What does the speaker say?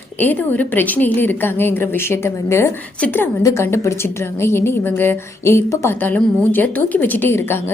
ஏதோ ஒரு பிரச்சனையில இருக்காங்கங்கிற விஷயத்த வந்து சித்ரா வந்து கண்டுபிடிச்சிடுறாங்க. என்ன இவங்க எப்போ பார்த்தாலும் மூஞ்ச தூக்கி வச்சுட்டே இருக்காங்க.